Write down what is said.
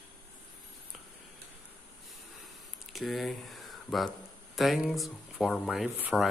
Okay, but thanks for my friend.